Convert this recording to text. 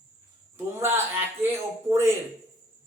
তোমরা একে অপরের।